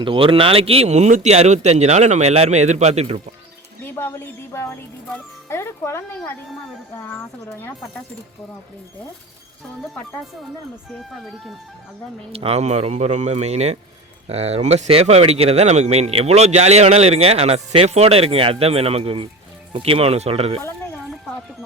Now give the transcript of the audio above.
இந்த ஒரு நாளைக்கு 365 நாள் நம்ம எல்லாருமே எதிர்பார்த்துட்டு இருப்போம். தீபாவளி தீபாவளி தீபாவளி. அதை விட குழந்தைங்க அதிகமாக ஆசைப்படுவாங்க, ஏன்னா பட்டாசு வெடிக்க போகிறோம் அப்படின்ட்டு. ஸோ வந்து பட்டாசு வந்து நம்ம சேஃபாக வெடிக்கணும், அதுதான் மெயின். ஆமாம், ரொம்ப ரொம்ப மெயினு. ரொம்ப சேஃபாக வெடிக்கிறது தான் நமக்கு மெயின். எவ்வளோ ஜாலியாக வேணாலும் இருங்க, ஆனால் சேஃபோடு இருங்க. அதுதான் நமக்கு முக்கியமாக ஒன்று சொல்கிறது. குழந்தைங்க வந்து பார்த்துக்கணும்.